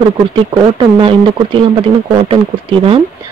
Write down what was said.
ஒரு குர்த்தி காட்டன் தான். இந்த குர்த்திலாம் பார்த்தீங்கன்னா காட்டன் குர்த்தி தான்.